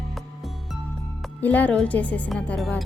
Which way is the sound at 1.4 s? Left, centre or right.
Centre.